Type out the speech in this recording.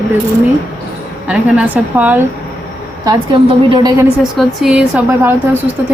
বেগুনি, আর এখানে আছে ফল। তো আজকের মতো ভিডিওটা এখানে শেষ করছি। সবাই ভালো থেকো, সুস্থ থেকো।